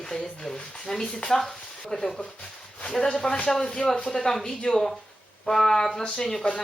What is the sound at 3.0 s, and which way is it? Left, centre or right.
Speech, left.